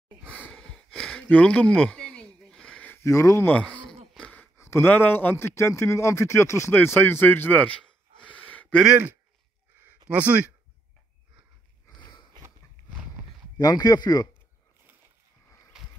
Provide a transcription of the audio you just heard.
Yoruldun mu? Yorulma. Pınar Antik Kenti'nin amfitiyatrosundayız sayın seyirciler. Beril. Nasıl? Yankı yapıyor.